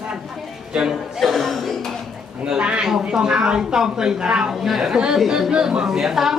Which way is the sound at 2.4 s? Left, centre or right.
Right.